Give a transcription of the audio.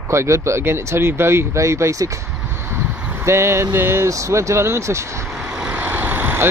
Quite good, but again, it's only very, very basic. Then there's web development, which I